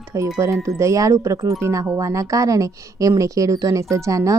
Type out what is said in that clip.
થયું, પરંતુ દયાળુ પ્રકૃતિના હોવાના કારણે એમણે ખેડૂતોને સજા ન.